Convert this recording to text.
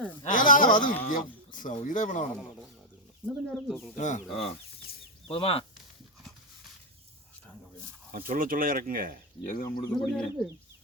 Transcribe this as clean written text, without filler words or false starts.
ஏன்னா அது இதை பண்ண வேணும். போதுமா? சொல்ல சொல்ல இறக்குங்க. எது முழுது பிடிங்க.